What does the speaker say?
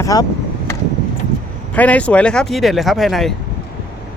ครับ ภายในสวยเลยครับ ทีเด็ดเลยครับภายใน